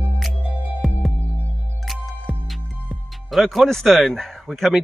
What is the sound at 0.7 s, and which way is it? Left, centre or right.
Music, centre.